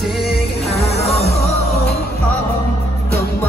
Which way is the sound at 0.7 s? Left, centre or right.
Left.